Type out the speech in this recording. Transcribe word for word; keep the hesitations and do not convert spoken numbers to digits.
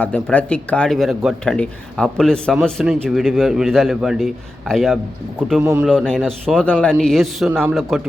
ప్రతి కాడి విరగొట్టండి. అప్పుల సమస్య నుంచి విడి విడుదల ఇవ్వండి అయ్యా. కుటుంబంలోనైనా శోధనలన్నీ యేసు నామములో కొట్టి.